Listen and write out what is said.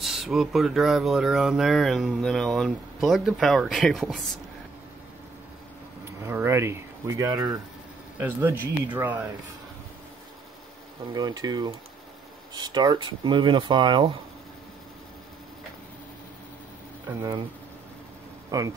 We'll put a drive letter on there and then I'll unplug the power cables. Alrighty, we got her as the G drive. I'm going to start moving a file and then unplug.